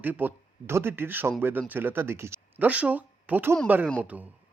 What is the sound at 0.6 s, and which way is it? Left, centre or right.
Speech, right.